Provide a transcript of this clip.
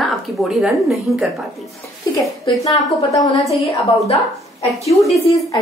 आपकी body run नहीं कर पाती। ठीक है, तो इतना आपको पता होना चाहिए about the acute disease.